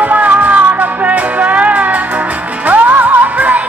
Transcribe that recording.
My heart, baby. Oh, break.